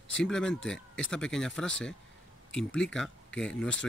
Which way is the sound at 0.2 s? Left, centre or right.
Centre.